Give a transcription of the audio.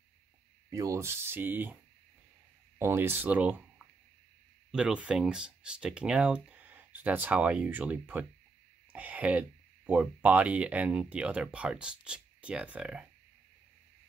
You'll see only these little things sticking out. So that's how I usually put head or body and the other parts together.